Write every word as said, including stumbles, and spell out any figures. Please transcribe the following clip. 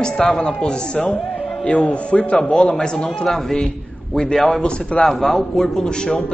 Estava na posição, eu fui para a bola, mas eu não travei. O ideal é você travar o corpo no chão.